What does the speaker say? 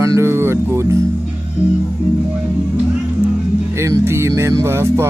On the road good. MP, member of